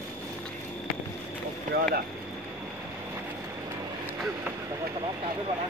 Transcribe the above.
يلا.